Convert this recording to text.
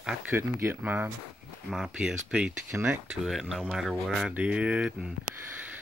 I couldn't get my PSP to connect to it no matter what I did. And